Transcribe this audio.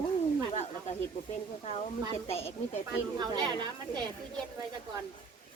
ย เว้าแล้วก็เฮ็ดบ่เป็นคือเขา มีแต่แตก มีแต่ ปั่นเขาแล้วนะ มันแช่ตู้เย็นไว้ซะก่อน